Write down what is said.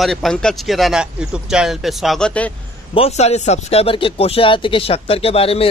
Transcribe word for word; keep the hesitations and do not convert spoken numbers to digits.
हमारे पंकज किराना YouTube channel पे स्वागत है। बहुत सारे सब्सक्राइबर के क्वेश्चन आए थे कि शक्कर के बारे में।